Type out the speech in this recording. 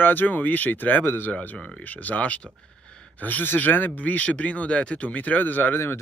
Zarađujemo više i treba da zarađujemo više. Zašto? Zato što se žene više brinu o detetu. Mi treba da zaradimo.